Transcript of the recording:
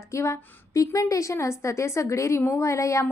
किंवा पिगमेंटेशन असतं ते सगळे रिमूव्ह व्हायला या.